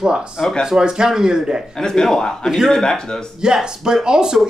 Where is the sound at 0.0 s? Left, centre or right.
Right.